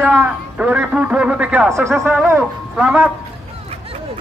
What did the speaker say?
2023. Sukses selalu, selamat.